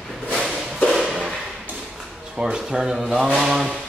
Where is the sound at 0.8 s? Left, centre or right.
Centre.